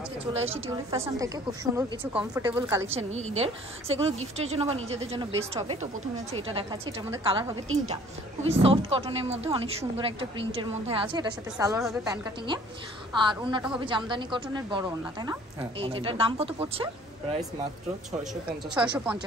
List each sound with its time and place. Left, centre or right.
0.3 s a woman's voice: centre
3.2 s a woman's voice: centre
15.8 s a woman's voice: centre